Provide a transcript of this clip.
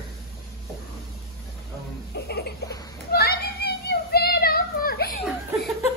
Why did you bed off?